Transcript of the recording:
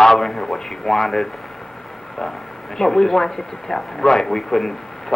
Bothering her, what she wanted. And she was What we wanted to tell her. Right, we couldn't tell.